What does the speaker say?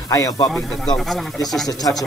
I am bumping the goats. This is a touch of.